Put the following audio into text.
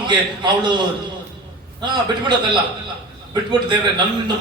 ಅವಳು ಬಿಟ್ಬಿಡೋದೆಲ್ಲ ಬಿಟ್ಬಿಟ್ಟು, ದೇವ್ರೆ, ನನ್ನ.